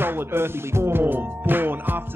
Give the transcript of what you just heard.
Solid earthly form, born after.